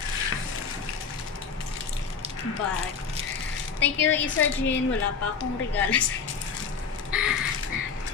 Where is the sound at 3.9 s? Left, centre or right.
Left.